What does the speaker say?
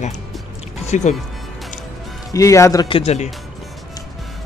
किसी को भी, ये याद रख के चलिए।